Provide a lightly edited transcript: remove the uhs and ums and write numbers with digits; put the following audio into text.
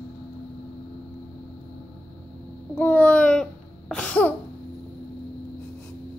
Great.